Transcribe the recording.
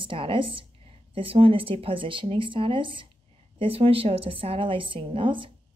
Status. This one is the positioning status. This one shows the satellite signals.